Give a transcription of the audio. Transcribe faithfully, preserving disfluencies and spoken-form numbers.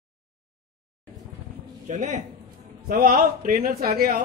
चले सब आओ, ट्रेनर्स आगे आओ।